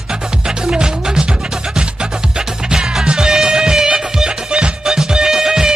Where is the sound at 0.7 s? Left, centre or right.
Centre.